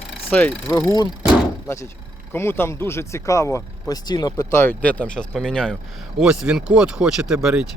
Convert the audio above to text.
Цей двигун, значить, кому там дуже цікаво, постійно питають, де там, зараз поміняю. Ось він код, хочете, беріть.